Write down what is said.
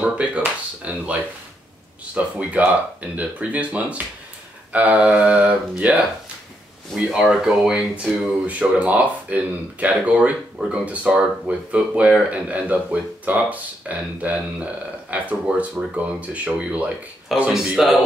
Pickups and like stuff we got in the previous months. Yeah, we are going to show them off in category. We're going to start with footwear and end up with tops, and then afterwards we're going to show you like how some we